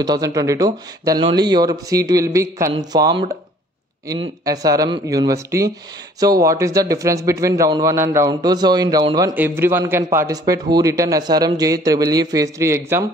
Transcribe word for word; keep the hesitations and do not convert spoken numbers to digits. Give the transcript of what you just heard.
thousand twenty-two, then only your seat will be confirmed in S R M University. So what is the difference between round one and round two? So in round one, everyone can participate who written S R M J E E triple E phase three exam.